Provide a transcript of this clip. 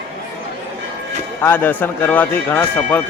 આ દર્શન કરવાથી ઘણા સફળ.